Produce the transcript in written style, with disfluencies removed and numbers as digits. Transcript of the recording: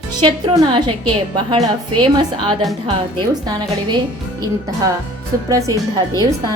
ಶತ್ರುನಾಶಕ್ಕೆ ಬಹಳ ಫೇಮಸ್ ಆದಂತಹ ದೇವಸ್ಥಾನಗಳಿವೆ. ಇಂತಹ ಸುಪ್ರಸಿದ್ಧ ದೇವಸ್ಥಾನ.